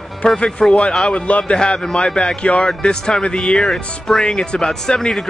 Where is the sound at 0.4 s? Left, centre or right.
Left.